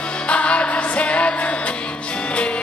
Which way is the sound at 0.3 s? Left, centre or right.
Left.